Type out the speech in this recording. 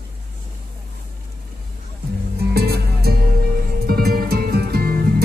(no speech)